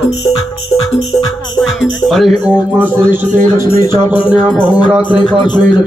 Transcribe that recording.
हरि ओम श्री लक्ष्मी च पत्न्या बहोरात्रि पार्श्वे।